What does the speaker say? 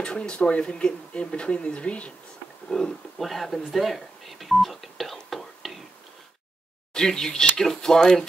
Between story of him getting in between these regions. What happens there? Maybe fucking teleport, dude. Dude, you just get a flying.